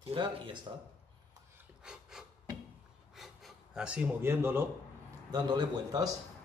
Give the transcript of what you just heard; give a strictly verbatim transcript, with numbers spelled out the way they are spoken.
Tirar y ya está. Así moviéndolo, dándole vueltas.